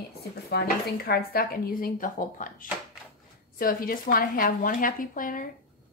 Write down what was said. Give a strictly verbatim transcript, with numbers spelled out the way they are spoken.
Super fun, using cardstock and using the hole punch. So if you just wanna have one happy planner,